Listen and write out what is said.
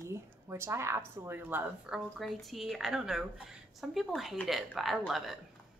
Which I absolutely love Earl Grey tea. I don't know, some people hate it, but I love it.